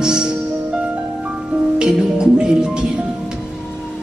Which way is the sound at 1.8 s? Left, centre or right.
Centre.